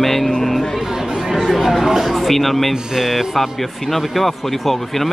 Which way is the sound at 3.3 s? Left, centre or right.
Centre.